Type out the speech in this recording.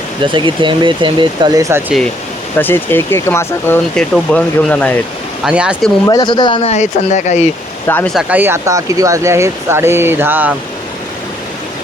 जसे की थेंबे थेंबे तलेसाचे, तसेच एक एक मासा करून ते टोप भरून घेऊन जाणार आहेत. आणि आज ते मुंबईला सुद्धा जाणार आहेत संध्याकाळी. तर आम्ही सकाळी, आता किती वाजले आहेत? 10:30.